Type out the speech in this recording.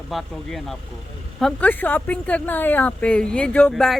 बात हो गया ना आपको। हमको शॉपिंग करना है यहाँ पे। ये जो बैग।